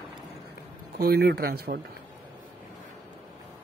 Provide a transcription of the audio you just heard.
Kohinoor transport.